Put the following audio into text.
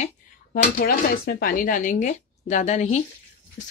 हम थोड़ा सा इसमें पानी डालेंगे, ज़्यादा नहीं।